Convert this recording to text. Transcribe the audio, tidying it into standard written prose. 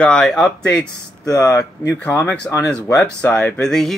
Guy updates the new comics on his website, but he